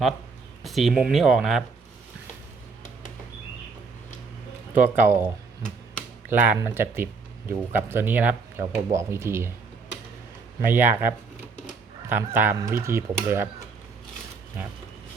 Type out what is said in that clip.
น็อตสี่มุมนี้ออกนะครับ ตัวเก่า ลานมันจะติดอยู่กับตัวนี้นะครับ เดี๋ยวผมบอกวิธี ไม่ยากครับ ตามวิธีผมเลยครับ นะครับ